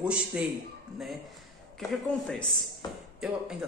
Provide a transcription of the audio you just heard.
Gostei, né? O que que acontece? Eu ainda